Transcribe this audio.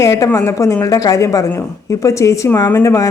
ഏട്ടൻ വന്നപ്പോൾ നിങ്ങളുടെ കാര്യം പറഞ്ഞു. ഇപ്പോൾ ചേച്ചി മാമന്റെ മകൻ.